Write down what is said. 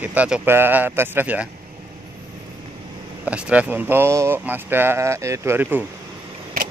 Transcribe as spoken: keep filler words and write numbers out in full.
Kita coba test drive ya. Test drive untuk Mazda E dua ribu.